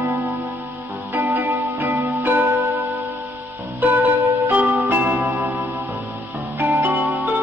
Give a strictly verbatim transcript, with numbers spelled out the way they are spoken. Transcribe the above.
(no speech)